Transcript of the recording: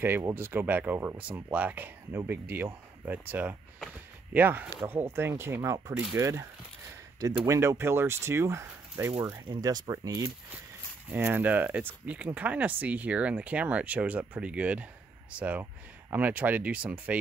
Okay, we'll just go back over it with some black. No big deal. But yeah, the whole thing came out pretty good. Did the window pillars too. They were in desperate need. And you can kind of see here in the camera, it shows up pretty good. So I'm going to try to do some